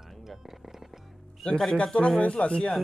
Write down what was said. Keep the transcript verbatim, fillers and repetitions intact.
Manga. En caricaturas a veces lo hacían.